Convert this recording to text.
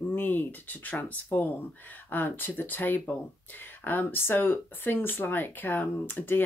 Need to transform to the table. So things like